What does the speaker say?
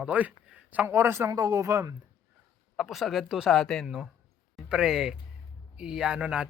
Uy, isang oras lang to, GoFam. Tapos agad to sa atin, no? Siyempre, i-ano natin.